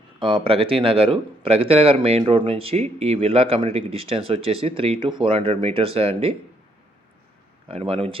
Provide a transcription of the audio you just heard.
Pragathi Nagar main road నుంచి ఈ villa కమ్యూనిటీకి డిస్టెన్స్ వచ్చేసి 300 to 400 metres అండి. అండ్ మనం.